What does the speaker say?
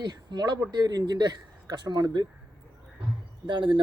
ഈ മുള പൊട്ടിയ ഒരു ഇഞ്ചിന്റെ കഷ്ണമാണിത്. ഇതാണ് ഇതിന്റെ.